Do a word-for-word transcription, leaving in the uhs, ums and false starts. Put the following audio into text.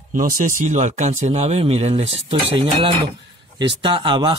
No sé si lo alcancen a ver, miren, les estoy señalando. Está abajo.